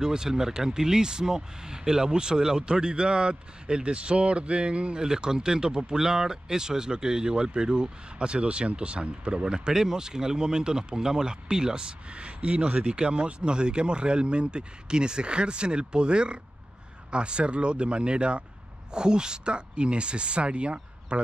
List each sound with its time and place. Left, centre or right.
0.0 s speech: centre